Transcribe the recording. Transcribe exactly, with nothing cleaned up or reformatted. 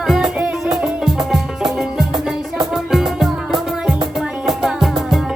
রে, সেই দিন আইসা বন্ধু আমায় পাইবা।